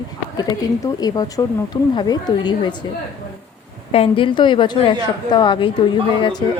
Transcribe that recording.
এটা কিন্তু এবছর নতুনভাবে তৈরি হয়েছে। প্যান্ডেল তো এবছর এক সপ্তাহ আগেই তৈরি হয়ে গেছে।